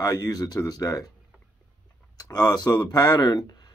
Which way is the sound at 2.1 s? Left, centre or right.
Left.